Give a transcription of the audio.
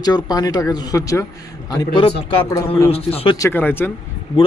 त्याच्यावर पाणी टाकायचं स्वच्छ आणि परत कापडानं व्यवस्थित स्वच्छ करायचं. बुडा.